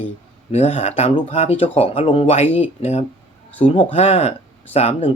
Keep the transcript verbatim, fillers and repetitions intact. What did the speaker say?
เนื้อหาตามรูปภาพที่เจ้าของเอาลงไว้นะครับ ศูนย์ หก ห้า สาม หนึ่ง